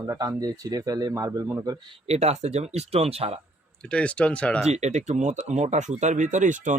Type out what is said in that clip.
টান দিয়ে ছিঁড়ে ফেলে, মার্বেল মনে করে। এটা আছে যেমন স্টোন ছাড়া। এটা স্টোন ছাড়া। জি, এটা একটু মোটা সুতার ভিতরে স্টোন।